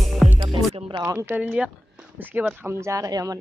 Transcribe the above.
Mobile का back camera on कर लिया। उसके बाद हम जा रहे हैं हमारे।